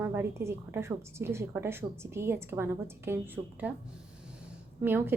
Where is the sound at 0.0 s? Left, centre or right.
Centre.